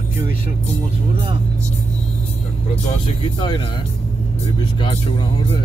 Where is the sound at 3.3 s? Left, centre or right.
Centre.